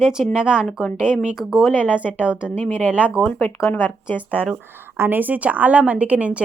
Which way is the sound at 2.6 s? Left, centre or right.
Left.